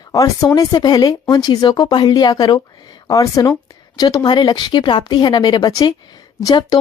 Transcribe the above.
और सोने से पहले उन चीजों को पढ़ लिया करो। और सुनो, जो तुम्हारे लक्ष्य की प्राप्ति है ना मेरे बच्चे, जब तुम